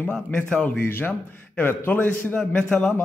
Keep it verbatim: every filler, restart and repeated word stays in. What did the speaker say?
Metal diyeceğim. Evet, dolayısıyla metal ama.